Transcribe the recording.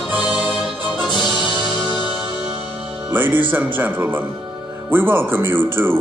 Ladies and gentlemen, we welcome you to